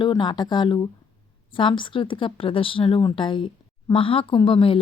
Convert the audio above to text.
నాటకాలు, సాంస్కృతిక ప్రదర్శనలు ఉంటాయి. మహాకుంభమేళా.